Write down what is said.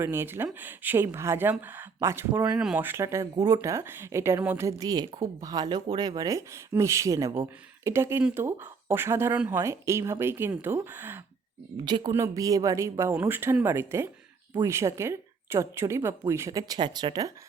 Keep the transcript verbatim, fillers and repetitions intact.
নিয়েছিলাম, সেই ভাজা পাঁচফোড়নের মশলাটা গুঁড়োটা এটার মধ্যে দিয়ে খুব ভালো করে এবারে মিশিয়ে নেব। এটা কিন্তু অসাধারণ হয়। এইভাবেই কিন্তু যে কোনো বিয়ে বাড়ি বা অনুষ্ঠান বাড়িতে পুঁই শাকের চচ্চড়ি বা পুঁই শাকের ছ্যাঁচড়াটা।